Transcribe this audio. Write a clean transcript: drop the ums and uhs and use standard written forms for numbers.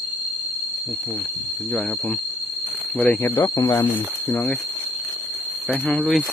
โอ้โห สุดยอดครับผม บ่ได้เห็ดดอกผมว่ามื้อนี้พี่น้องเอ้ย ไปเฮาลุย